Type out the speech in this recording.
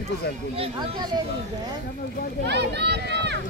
Cos'è il Golden Anche alle righe, eh?